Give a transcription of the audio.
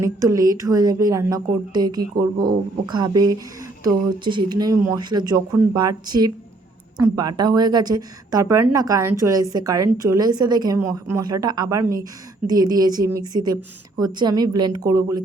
অনেক তো লেট হয়ে যাবে রান্না করতে, কী করবো, ও খাবে। তো হচ্ছে সেই জন্য আমি মশলা যখন বাটছি, বাটা হয়ে গেছে, তারপরে না কারেন্ট চলে এসেছে। কারেন্ট চলে এসে দেখে আমি মশলাটা আবার দিয়ে দিয়েছি মিক্সিতে, হচ্ছে আমি ব্লেন্ড করবো বলে।